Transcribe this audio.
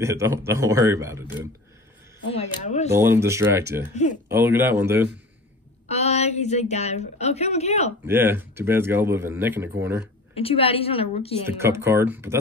Yeah, don't worry about it, dude. Oh my god, what is Don't let him distract you. Oh, look at that one, dude. He's like dying. Oh, Kevin Carroll. Yeah, too bad it's got a little bit of a nick in the corner. And too bad he's not a rookie anymore. The cup card, but that's